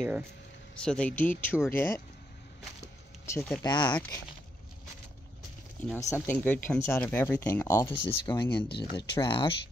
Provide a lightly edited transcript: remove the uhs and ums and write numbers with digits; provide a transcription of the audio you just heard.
Here. So they detoured it to the back. You know, something good comes out of everything. All this is going into the trash.